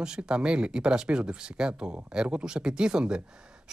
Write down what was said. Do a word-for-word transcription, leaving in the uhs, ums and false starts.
Τα μέλη υπερασπίζονται φυσικά το έργο τους, επιτίθονται.